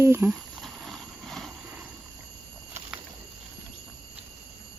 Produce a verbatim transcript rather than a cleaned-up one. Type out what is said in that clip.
Hả?